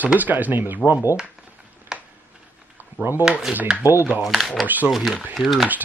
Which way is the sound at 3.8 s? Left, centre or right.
Right.